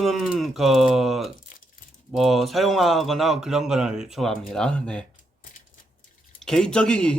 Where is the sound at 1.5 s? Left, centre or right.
Left.